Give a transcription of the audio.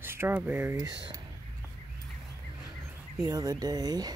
Strawberries the other day.